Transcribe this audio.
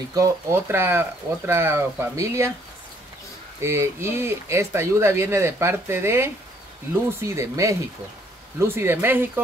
Otra familia. Y esta ayuda viene de parte de Lucy de México. Lucy de México.